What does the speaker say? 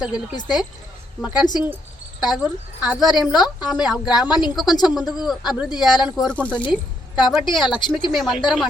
గెలిపిస్తే మక్కాన్ సింగ్ ఠాకూర్ ఆధ్వర్యంలో ఆమె ఆ గ్రామాన్ని ఇంకా కొంచెం ముందుకు అభివృద్ధి చేయాలని కోరుకుంటుంది. కాబట్టి ఆ లక్ష్మికి మేమందరం.